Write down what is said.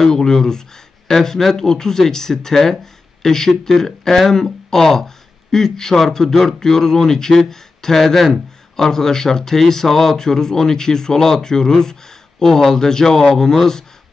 Uyguluyoruz. F net 30 eksi T eşittir MA. 3 çarpı 4 diyoruz 12. T'den arkadaşlar T'yi sağa atıyoruz. 12'yi sola atıyoruz. O halde cevabımız